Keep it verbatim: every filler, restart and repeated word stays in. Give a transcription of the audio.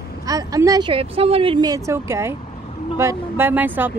I, I'm not sure if someone with me, it's okay. But by myself,